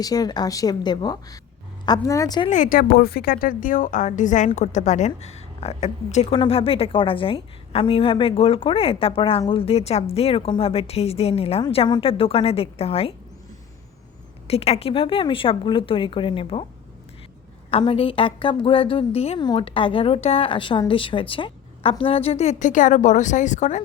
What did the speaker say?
Shape দেব। আপনারা চাইলে এটা বরফি কাটার দিয়েও ডিজাইন করতে পারেন, যে কোনোভাবে এটা করা যায়। আমি এভাবে গোল করে তারপরে আঙুল দিয়ে চাপ দিয়ে এরকমভাবে ঠেস দিয়ে নিলাম, যেমনটা দোকানে দেখতে হয়। ঠিক একইভাবে আমি সবগুলো তৈরি করে নেব। আমার এই 1 কাপ গুঁড়া দুধ দিয়ে মোট 11টা সন্দেশ হয়েছে। আপনারা যদি এর থেকে আরও বড় সাইজ করেন।